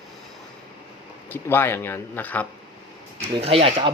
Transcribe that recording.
คิดว่าอย่างนั้นนะครับ หรือใครอยากจะเอา